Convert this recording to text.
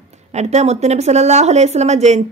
അടുത്ത മുത്തുനബി സല്ലല്ലാഹു അലൈഹി വസല്ലമ.